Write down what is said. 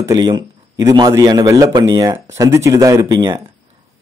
இது மாதிரியான வெள்ளை பன்னியை சந்திச்சுட்டு தான் இருப்பீங்க.